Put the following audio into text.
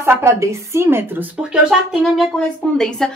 Passar para decímetros, porque eu já tenho a minha correspondência.